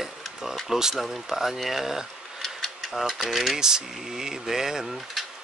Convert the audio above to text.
Ito, close lang yung paa niya. Okay, see, then.